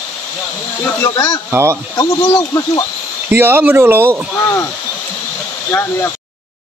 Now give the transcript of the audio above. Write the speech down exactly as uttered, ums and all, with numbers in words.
Tiup tiup ya. Oh. Tunggu dulu Mas Iwa. Iya, dulu. Ha. Ya, ya.